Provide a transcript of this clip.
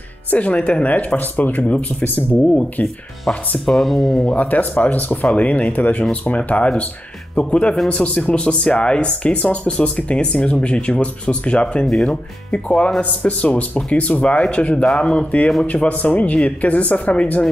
Seja na internet, participando de grupos no Facebook, participando até as páginas que eu falei, né, interagindo nos comentários. Procura ver nos seus círculos sociais quem são as pessoas que têm esse mesmo objetivo, as pessoas que já aprenderam, e cola nessas pessoas, porque isso vai te ajudar a manter a motivação em dia. Porque às vezes você vai ficar meio desanimado.